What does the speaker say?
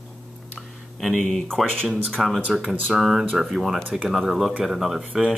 Any questions, comments, or concerns, or if you want to take another look at another fish,